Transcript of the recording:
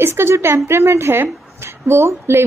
इसका जो टेम्परामेंट है वो